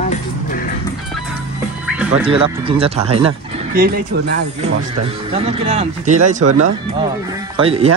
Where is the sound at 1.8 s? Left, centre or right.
Centre.